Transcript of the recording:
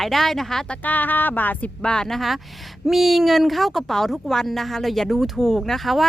ได้นะคะ ตะกร้า 5 บาท 10 บาทนะคะ มีเงินเข้ากระเป๋าทุกวันนะคะ เราอย่าดูถูกนะคะว่า